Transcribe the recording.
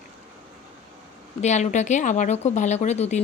দিয়ে আলুটাকে আবারও খুব ভালো করে 2-3